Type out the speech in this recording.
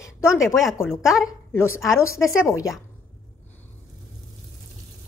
donde voy a colocar los aros de cebolla.